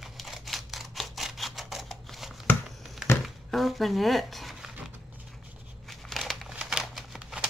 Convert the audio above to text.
Open it.